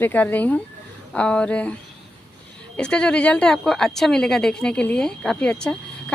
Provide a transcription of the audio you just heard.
कर रही हूँ और इसका जो रिजल्ट है आपको अच्छा मिलेगा देखने के लिए, काफ़ी अच्छा।